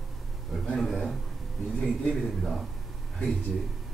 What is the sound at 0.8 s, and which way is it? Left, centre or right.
Speech, centre.